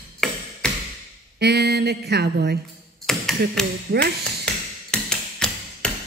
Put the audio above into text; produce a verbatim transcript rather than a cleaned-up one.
And a cowboy. Triple brush.